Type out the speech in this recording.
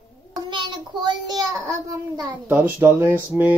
अब मैंने खोल लिया, अब हम डालें। तानिश डाल रहे हैं इसमें।